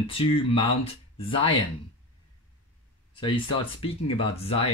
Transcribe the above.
To Mount Zion. So he starts speaking about Zion.